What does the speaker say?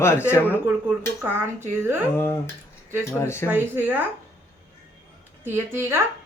ఉడుకు ఉడుకు ఉడుకు కార్న్ చీజ్ చేసుకుని స్పైసీగా తీయ తీయగా.